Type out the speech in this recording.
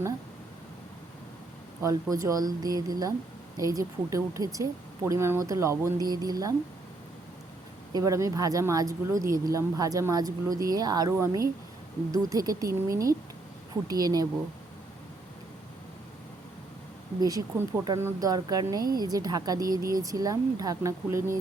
না। অল্প জল দিয়ে দিলাম। এই যে ফুটে উঠেছে, পরিমাণ মতো লবণ দিয়ে দিলাম। এবার আমি ভাজা মাছগুলো দিয়ে দিলাম। ভাজা মাছগুলো দিয়ে আরও আমি 2 থেকে 3 মিনিট ফুটিয়ে নেব। বেশিক্ষণ ফোটানোর দরকার নেই। এই যে ঢাকা দিয়ে দিয়েছিলাম, ঢাকনা খুলে নিয়ে।